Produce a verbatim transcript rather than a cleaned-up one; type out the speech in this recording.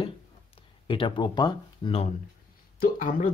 এটা প্রোপানন। তো আমরা।